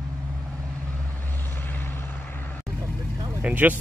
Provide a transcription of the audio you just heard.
And just